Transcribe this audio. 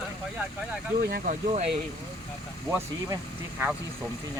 ขออนุญาตครับ อยู่หยังก็อยู่ไอ้ บัวสีไหมสีขาวสีสมสีหยัง